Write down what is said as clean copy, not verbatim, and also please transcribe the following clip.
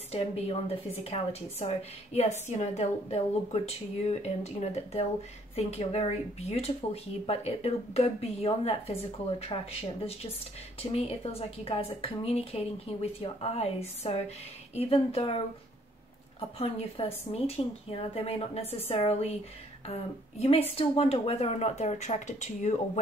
Extend beyond the physicality. So yes, you know, they'll look good to you, and you know that they'll think you're very beautiful here, but it'll go beyond that physical attraction. There's just, to me, it feels like you guys are communicating here with your eyes. So even though upon your first meeting here, they may not necessarily, you may still wonder whether or not they're attracted to you or